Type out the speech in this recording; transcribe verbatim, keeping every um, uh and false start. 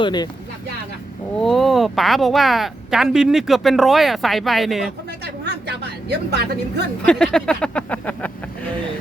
นี่ หลับยากอ่ะ โอ้ป๋าบอกว่าจานบินนี่เกือบเป็นร้อยอ่ะใส่ไปนี่ คนใกล้ๆผมห้ามจับอ่ะเดี๋ยวมันบาดสนิมขึ้นบาดสนิมขึ้น